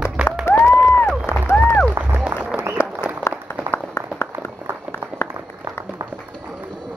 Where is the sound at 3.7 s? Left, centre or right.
Left.